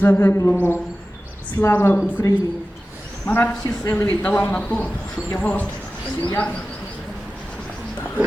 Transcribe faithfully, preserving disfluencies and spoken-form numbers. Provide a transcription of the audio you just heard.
Загиблому. Слава Україні! Марат всі сили віддавав на те, щоб його сім'я.